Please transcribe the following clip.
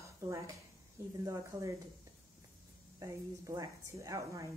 Black, even though I used black to outline.